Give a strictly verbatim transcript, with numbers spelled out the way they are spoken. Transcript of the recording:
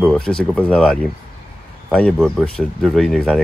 Było, wszyscy go poznawali. Fajnie było, bo jeszcze dużo innych znanych.